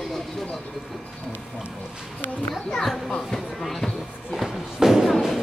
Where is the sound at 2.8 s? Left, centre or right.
Centre.